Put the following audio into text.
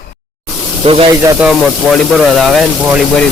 તો ગાઈસ, આ તો પાણી ભરવા આવે ને પાણી ભરી.